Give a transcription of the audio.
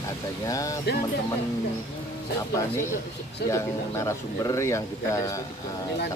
Adanya teman-teman apa nih yang narasumber yang kita.